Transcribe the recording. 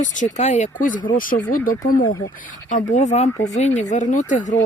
Чекає якусь грошову допомогу, або вам повинні вернути гроші.